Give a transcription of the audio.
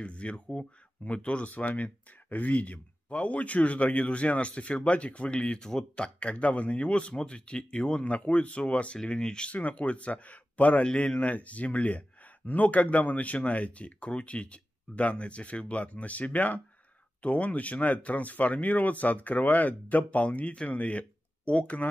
Вверху мы тоже с вами видим. Воочию же, дорогие друзья, наш циферблатик выглядит вот так. Когда вы на него смотрите, и он находится у вас, или вернее часы находятся параллельно земле. Но когда вы начинаете крутить данный циферблат на себя, то он начинает трансформироваться, открывая дополнительные окна.